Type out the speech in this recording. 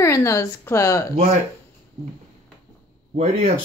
In those clothes. What? Why do you have